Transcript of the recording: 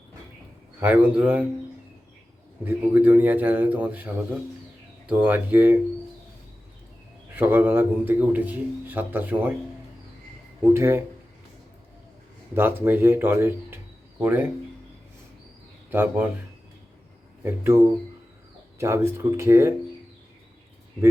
High বন্ধুরা, দীপক দুনিয়া চ্যানেলে তোমাদের স্বাগত। তো আজকে সকালবেলা ঘুম থেকে উঠেছি 7টার সময়। উঠে দাঁত মেজে টয়লেট করে তারপর একটু চা বিস্কুট খেয়ে।